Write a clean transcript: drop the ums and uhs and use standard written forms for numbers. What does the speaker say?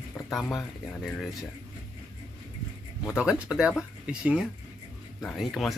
pertama yang ada di Indonesia. Mau tahu kan seperti apa isinya? Nah, ini kemasan.